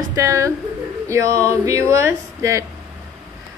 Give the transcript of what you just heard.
Tell your viewers that.